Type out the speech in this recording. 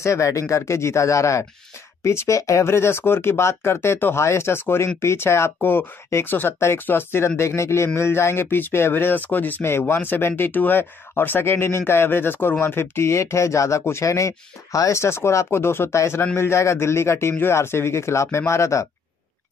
से बैटिंग करके जीता जा रहा है। पिच पे एवरेज स्कोर की बात करते हैं तो highest scoring pitch है, आपको 170-180 रन देखने के लिए मिल जाएंगे पिच पे एवरेज स्कोर, जिसमें 172 है और सेकेंड इनिंग का एवरेज स्कोर 158 है, ज़्यादा कुछ है नहीं। हाईएस्ट स्कोर आपको 223 रन मिल जाएगा। दिल्ली का टीम जो है आरसीबी के खिलाफ में मारा था।